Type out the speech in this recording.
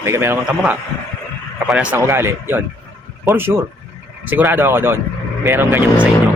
May meron kang kamukha. Kaparehas ng ugali. Yon. For sure. Sigurado ako doon. Meron ganyan sa inyo.